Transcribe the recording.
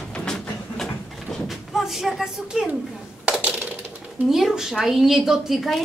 Patrz, jaka sukienka. Nie ruszaj, nie dotykaj.